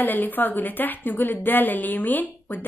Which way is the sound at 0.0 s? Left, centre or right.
Left.